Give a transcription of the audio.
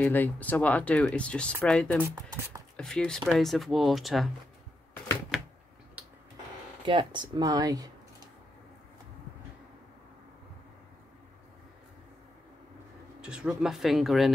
So what I do is just spray them a few sprays of water. Get my, just rub my finger in.